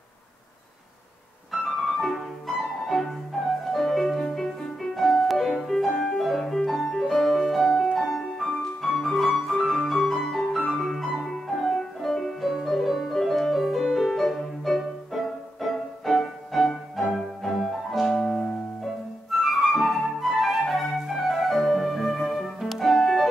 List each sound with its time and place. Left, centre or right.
1.5 s music: centre
7.2 s piano: centre
8.0 s music: centre
18.1 s music: centre
19.3 s flute: centre
21.1 s music: centre